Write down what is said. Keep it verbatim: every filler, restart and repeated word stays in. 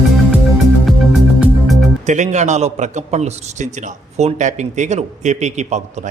తెలంగాణలో ప్రకంపనలు సృష్టించిన ఫోన్ ట్యాపింగ్ తీగలు ఏపీకి పాకుతున్నాయి.